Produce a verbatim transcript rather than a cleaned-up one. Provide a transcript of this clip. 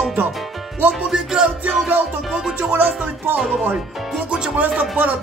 Auta. Otpo mi je kraj cijelog auta, koliko ćemo nastaviti pad ovaj? Koliko ćemo nastaviti padat?